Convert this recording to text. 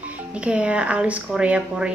Ini kayak alis Korea